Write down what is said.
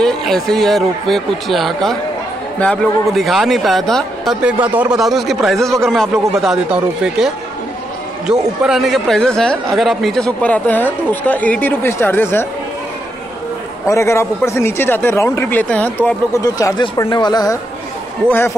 ऐसे ही है रोपवे कुछ यहाँ का, मैं आप लोगों को दिखा नहीं पाया था। साथ में एक बात और बता दूं, इसके प्राइजेस वगैरह मैं आप लोगों को बता देता हूँ। रोपवे के जो ऊपर आने के प्राइजेस हैं, अगर आप नीचे से ऊपर आते हैं तो उसका 80 रुपीज़ चार्जेस है, और अगर आप ऊपर से नीचे जाते हैं, राउंड ट्रिप लेते हैं, तो आप लोग को जो चार्जेस पड़ने वाला है वो है।